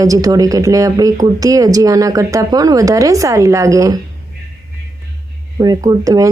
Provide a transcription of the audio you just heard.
હજી થોડીક, એટલે આપણી કુર્તી હજી આના કરતાં પણ વધારે સારી લાગે. હવે કુર્તી.